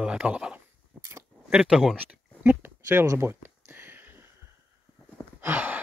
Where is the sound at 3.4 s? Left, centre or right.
Right.